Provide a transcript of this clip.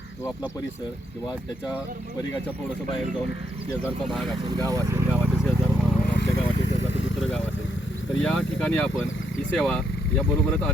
तो आपला परिसर किंवा त्याच्या परिघाच्या थोडंसं बाहेर जाऊन शेजारचा भाग असेल, गाव असेल, गावाच्या शेजार, आपल्या गावाच्या शेजारचं दुसरं गाव असेल, तर या ठिकाणी आपण ही सेवा याबरोबरच.